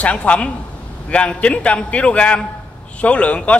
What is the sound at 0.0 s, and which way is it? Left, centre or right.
A man's voice, centre.